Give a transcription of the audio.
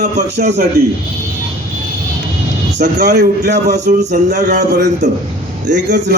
पक्षासाठी सकाळी उठल्यापासून संध्याकाळपर्यंत एकच.